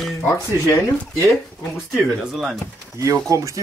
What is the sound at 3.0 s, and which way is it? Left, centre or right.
Speech, right.